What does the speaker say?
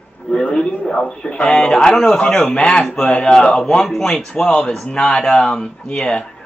Really, dude? I was just trying And I don't know if you know math, but a 1.12 is not, yeah.